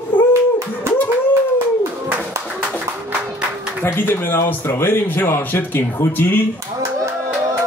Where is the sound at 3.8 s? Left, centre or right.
Left.